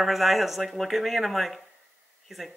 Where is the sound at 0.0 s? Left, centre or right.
Centre.